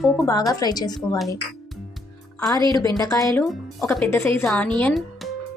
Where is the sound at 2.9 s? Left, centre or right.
Centre.